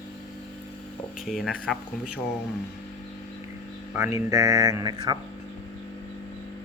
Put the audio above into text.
โอเคนะครับคุณผู้ชม ปลานิลแดงนะครับ